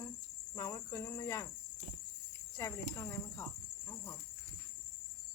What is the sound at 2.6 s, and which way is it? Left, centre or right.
Cricket, centre.